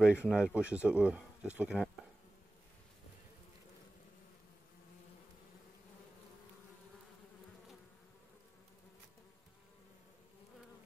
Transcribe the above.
Be from those bushes that we were just looking at.